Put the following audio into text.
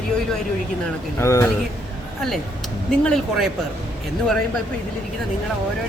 അരിയോയിലും അരി ഒഴിക്കുന്ന കണക്കല്ലേ, അല്ലെങ്കിൽ അല്ലേ? നിങ്ങളിൽ കുറേ പേർ എന്ന് പറയുമ്പോൾ ഇപ്പോൾ ഇതിലിരിക്കുന്ന നിങ്ങളെ ഓരോ.